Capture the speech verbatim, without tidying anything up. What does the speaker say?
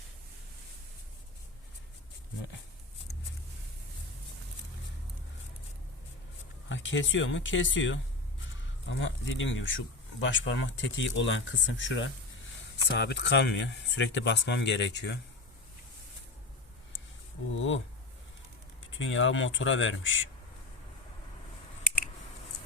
Ha, kesiyor mu? Kesiyor. Ama dediğim gibi şu baş parmak tetiği olan kısım şura sabit kalmıyor. Sürekli basmam gerekiyor. Oo, bütün yağı motora vermiş.